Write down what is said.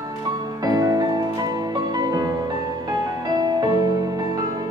(no speech)